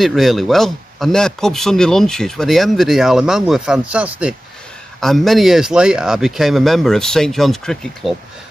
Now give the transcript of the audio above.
It really well, and their pub Sunday lunches were the envy of the Isle of Man, were fantastic. And many years later, I became a member of St John's Cricket Club.